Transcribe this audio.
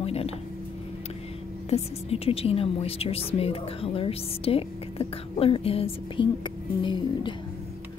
This is Neutrogena Moisture Smooth Color Stick. The color is Pink Nude.